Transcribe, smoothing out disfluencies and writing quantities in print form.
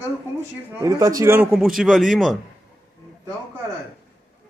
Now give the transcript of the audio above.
Combustível, ele tá tirando o combustível ali, mano. Então, caralho.